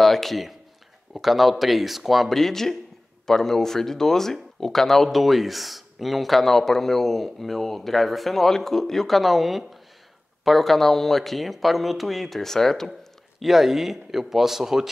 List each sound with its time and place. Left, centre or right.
0.0 s speech: centre
13.4 s speech: centre